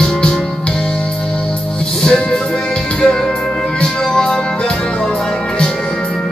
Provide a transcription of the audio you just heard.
You said to me, girl, you know I've done all I can.